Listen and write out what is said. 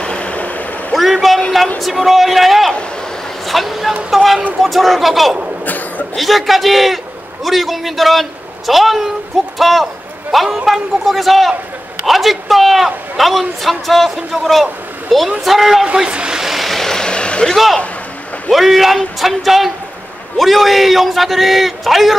불법 남침으로 인하여 3년 동안 고초를 겪고 이제까지 우리 국민들은 전 국토 방방곡곡에서 아직도 남은 상처 흔적으로 몸살을 앓고 있습니다. 그리고 월남 참전 우리의 용사들이 자유로.